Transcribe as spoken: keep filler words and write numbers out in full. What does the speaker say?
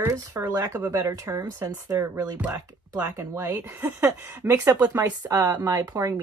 For lack of a better term, since they're really black, black and white, mix up with my, uh, my pouring